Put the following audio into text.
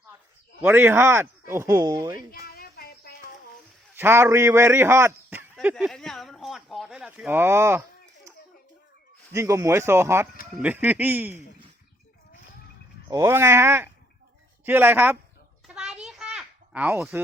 Very hot โอ้โห ชารี very hot แต่แค่นี้แล้วมันฮอดถอดได้ละเถื่อ อ๋อ ยิ่งกว่าหมวย so hot นี่โอ้ว่าไงฮะ ชื่ออะไรครับ สบายดีค่ะ เอาซื้อ